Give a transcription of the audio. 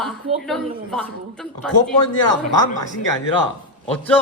고압번이랑 마시고. 고번이랑 만 마신 게 아니라 어쩌.